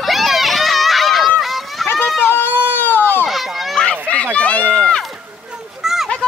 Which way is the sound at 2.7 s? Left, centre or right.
Left.